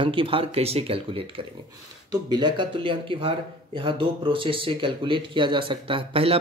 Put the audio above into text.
तुल्यांकी भार कैसे कैलकुलेट करेंगे? तो विलय का तुल्यांकी भार यहाँ दो प्रोसेस से कैलकुलेट किया जा सकता है। पहला